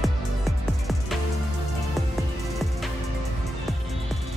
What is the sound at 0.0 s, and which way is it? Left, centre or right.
Music, centre.